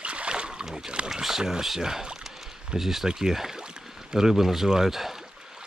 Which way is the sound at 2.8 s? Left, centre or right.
Centre.